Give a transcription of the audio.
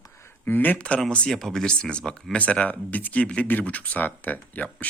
Map taraması yapabilirsiniz bak. Mesela bitkiyi bile 1,5 saatte yapmış.